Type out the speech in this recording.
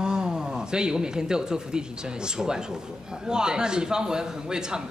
所以我每天都有做伏地挺身的习惯。不错不错。哇，那李方文很会唱歌。